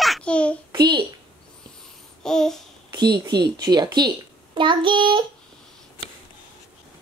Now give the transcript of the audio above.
귀. 귀. 귀, 귀, 쥐야, 귀. 여기.